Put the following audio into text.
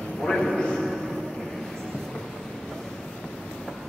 Oremus.